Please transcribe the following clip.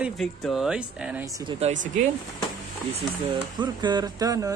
Big toys, and I see the toys again. This is the burger, donut.